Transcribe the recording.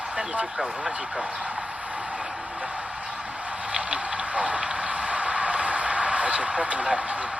แม่นบ่ 29 ของวันที่ 9 ขอเช็คแป๊บนึงนะครับ